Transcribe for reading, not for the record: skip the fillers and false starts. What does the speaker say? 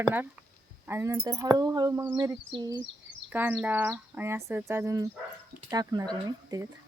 आणि नंतर हळूहळू मग मिरची, कांदा आणि असंच अजून टाकणार आहे मी त्याच्यात.